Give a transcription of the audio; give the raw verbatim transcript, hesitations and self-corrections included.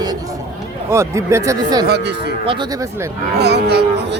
ও, দি- বেচে দিছেন? হ্যাঁ, দিছি। কত দিয়ে বেচলেন?